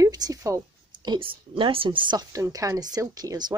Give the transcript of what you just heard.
Beautiful. It's nice and soft and kind of silky as well.